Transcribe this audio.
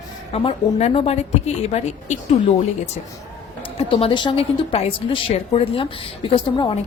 আমার অন্যান্য বারের থেকে এবারে একটু লো লেগেছে। তোমাদের সঙ্গে কিন্তু প্রাইসগুলো শেয়ার করে দিলাম, because তোমরা অনেক।